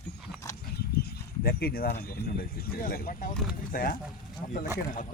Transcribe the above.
లెక్క నిదానంగా ఎన్ని ఉండవు? వస్తాయా? మొత్తం లెక్కేనా?